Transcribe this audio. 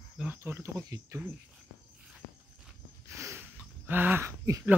Ya, toilet kok gitu. Ah, ih.